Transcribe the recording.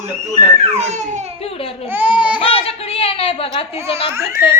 पिवला पिवळा रडते. पिवळ्या रडती. माझ्याकडे याय नाही बघा, तिचं ना दुखतंय.